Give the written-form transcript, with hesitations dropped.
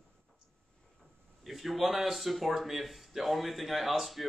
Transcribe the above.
If you wanna support me, the only thing I ask you